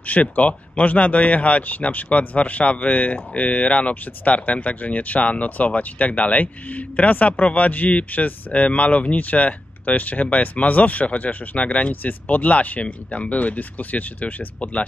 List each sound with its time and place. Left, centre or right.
0.0 s speech: left